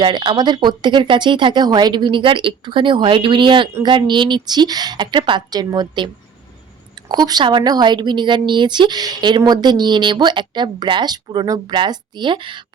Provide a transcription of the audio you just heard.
আমাদের প্রত্যেকের কাছেই থাকে হোয়াইট ভিনিগার। একটুখানি হোয়াইট ভিনিগার নিয়ে নিচ্ছি একটা পাত্রের মধ্যে। খুব সামান্য হোয়াইট ভিনিগার নিয়েছি। এর মধ্যে নিয়ে নেব একটা ব্রাশ, পুরনো ব্রাশ দিয়ে।